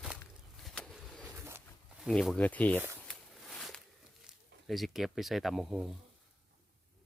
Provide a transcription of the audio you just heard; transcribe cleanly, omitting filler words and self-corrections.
นี่มะเขือเทศ เลยสิเก็บไปใส่ตำบักหุ่ง